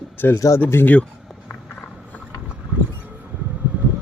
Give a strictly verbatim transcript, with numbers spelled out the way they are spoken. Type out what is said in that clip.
चल जा दे भिंगीव.